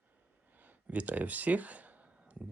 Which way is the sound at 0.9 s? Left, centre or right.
Right.